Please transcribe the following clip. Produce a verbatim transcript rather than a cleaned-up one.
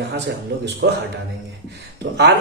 यहाँ से हम लोग इसको हटा देंगे। तो आर।